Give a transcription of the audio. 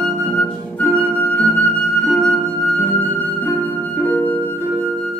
(no speech)